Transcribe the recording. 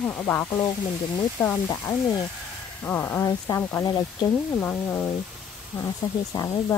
bọt luôn, mình dùng muối tôm đỡ nè. Ôi xong, còn đây là trứng nha mọi người. Sau khi xào với bơ.